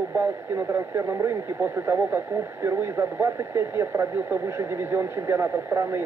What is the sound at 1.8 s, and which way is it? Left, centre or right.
Speech, right.